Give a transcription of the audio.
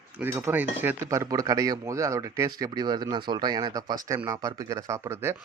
இதுக்கப்புறம் இது சேர்த்து பருப்போடு கடையும் போது அதோட டேஸ்ட் எப்படி வருதுன்னு நான் சொல்கிறேன். ஏன்னா இதை ஃபஸ்ட் டைம் நான் பருப்பு கீரை சாப்பிட்றது.